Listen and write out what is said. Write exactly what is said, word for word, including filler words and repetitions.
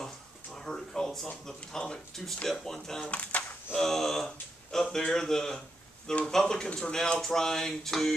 I heard it called something the Potomac two-step one time. Uh, up there, the, the Republicans are now trying to.